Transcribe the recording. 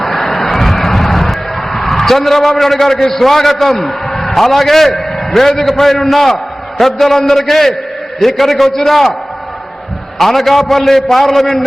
చంద్రబాబు నాయుడు గారికి స్వాగతం. అలాగే వేదిక పైన ఉన్న పెద్దలందరికీ, ఇక్కడికి వచ్చిన అనకాపల్లి పార్లమెంట్.